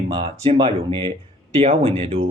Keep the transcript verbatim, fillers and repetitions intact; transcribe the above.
မှာကျင်းပရုံနဲ့တရားဝင်တယ်လို့။